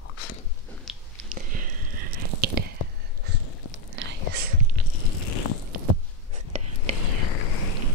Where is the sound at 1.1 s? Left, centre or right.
Right.